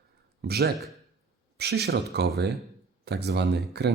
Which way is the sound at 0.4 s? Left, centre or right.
Right.